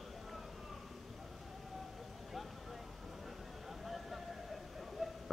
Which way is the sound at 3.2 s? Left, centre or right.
Centre.